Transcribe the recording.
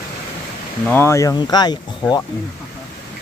Nóยังใกล้ขอ.